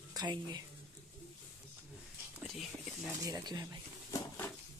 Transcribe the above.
खाएंगे। अरे इतना अंधेरा क्यों है भाई?